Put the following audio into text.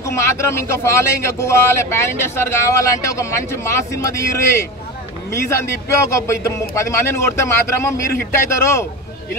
మాత్రం ఇంకా ఫాలోయింగ్ ఎక్కువ కావాలి, pan India star కావాలంటే ఒక మంచి మాస్ సినిమా తీయుర్రి. మీసం తిప్పి ఒక 10 మందిని కొడితే మాత్రము మీరు హిట్ అవుతారు.